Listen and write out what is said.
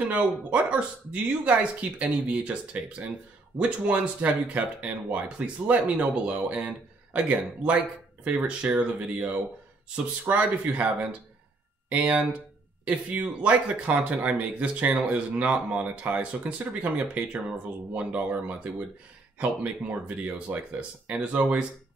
To know, do you guys keep any VHS tapes, and which ones have you kept and why? Please let me know below. And again, like, favorite, share the video, subscribe if you haven't, and if you like the content I make, this channel is not monetized, so consider becoming a Patreon member for $1 a month. It would help make more videos like this. And as always,